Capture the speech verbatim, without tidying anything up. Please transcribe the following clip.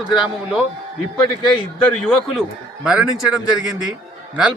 గ్రామంలో ఇప్పటికే ఇద్దరు యువకులు మరణించడం జరిగింది. నలభై.